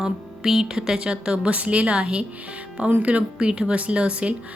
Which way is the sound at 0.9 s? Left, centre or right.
Right.